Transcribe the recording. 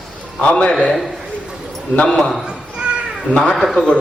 ಆಮೇಲೆ ನಮ್ಮ ನಾಟಕಗಳು.